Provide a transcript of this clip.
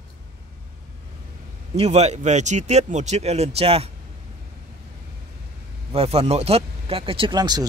Như vậy về chi tiết một chiếc Elantra, về phần nội thất, các cái chức năng sử